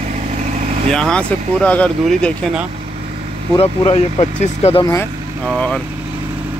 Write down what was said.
यहाँ से पूरा अगर दूरी देखें ना, पूरा पूरा ये 25 कदम है और।